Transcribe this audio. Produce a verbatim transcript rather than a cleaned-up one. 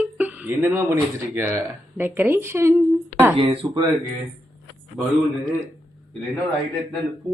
என்னென்னமா பண்ணி வச்சிருக்க? டெக்கரேஷன். சூப்பரா இருக்கு. பலூனு. இதுல என்ன ஒரு ஹைலைட்னா இந்த பூ.